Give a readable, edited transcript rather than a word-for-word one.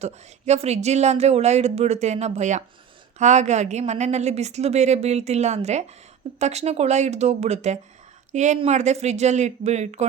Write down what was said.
ಈಗ ಫ್ರಿಜ್ ಇಲ್ಲ ಅಂದರೆ ಹುಳ ಹಿಡಿದ್ಬಿಡುತ್ತೆ ಅನ್ನೋ ಭಯ. ಹಾಗಾಗಿ ಮನೆಯಲ್ಲಿ ಬಿಸಿಲು ಬೇರೆ ಬೀಳ್ತಿಲ್ಲ ಅಂದರೆ ತಕ್ಷಣಕ್ಕೆ ಹುಳ ಹಿಡ್ದೋಗ್ಬಿಡುತ್ತೆ. ಏನು ಮಾಡಿದೆ, ಫ್ರಿಜ್ಜಲ್ಲಿ ಇಟ್ಕೊಂಡು.